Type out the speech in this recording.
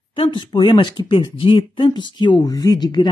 Tantos poemas que perdi, tantos que ouvi de